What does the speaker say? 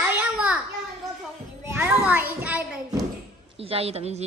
还有我，还有我1加1等于 1加1等于几？